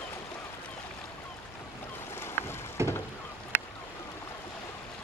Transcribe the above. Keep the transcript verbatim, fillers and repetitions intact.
(no speech)